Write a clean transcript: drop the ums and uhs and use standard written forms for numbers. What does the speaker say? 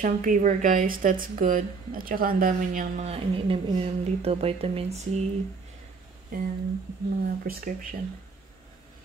Siyang fever, guys. That's good. At saka ang dami niyang mga iniinom-inom dito. Vitamin C and mga prescription.